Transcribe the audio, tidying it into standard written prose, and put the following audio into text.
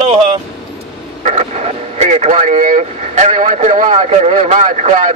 Aloha. See you 28. Every once in a while I can hear Mod Squad.